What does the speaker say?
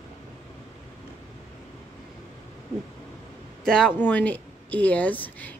That one is.